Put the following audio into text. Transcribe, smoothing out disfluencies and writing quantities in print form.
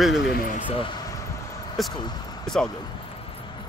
Really, really annoying. So it's cool. It's all good.